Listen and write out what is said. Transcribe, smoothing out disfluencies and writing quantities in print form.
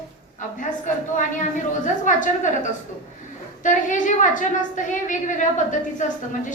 अभ्यास करतो आणि आम्ही रोजच वाचन करत असतो. तर हे जे वाचन असतं हे वेगवेगळ्या पद्धतीचं असतं, म्हणजे.